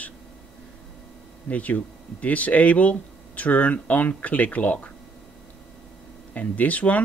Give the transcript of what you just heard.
That you disable turn on ClickLock. And this one.